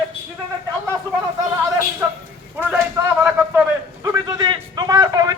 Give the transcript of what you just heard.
নিজেদেরকে আল্লাহ সুবহানাহু ওয়া তাআলার আদেশ অনুযায়ী চলাফেরা করতে হবে। তুমি যদি তোমার পবিত্র।